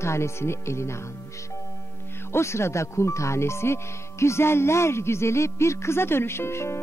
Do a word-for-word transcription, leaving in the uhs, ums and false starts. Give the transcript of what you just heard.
Tanesini eline almış. O sırada kum tanesi güzeller güzeli bir kıza dönüşmüş.